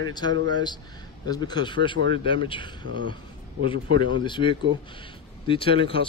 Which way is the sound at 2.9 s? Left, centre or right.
Right.